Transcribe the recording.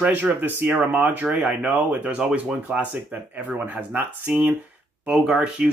Treasure of the Sierra Madre, I know there's always one classic that everyone has not seen. Bogart,